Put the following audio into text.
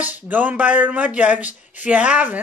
Go and buy her mudjugs if you haven't.